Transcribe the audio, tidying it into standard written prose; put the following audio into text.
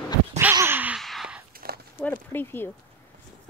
What a pretty view.